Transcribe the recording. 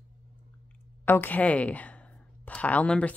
Okay, pile number